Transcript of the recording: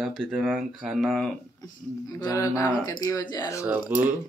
ପିଟନା, ଖାନା ଘର କାମ କେତିକି ଅଛି ଆରୁ ସବୁ।